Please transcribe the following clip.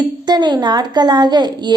இத்தனை நாட்களாக.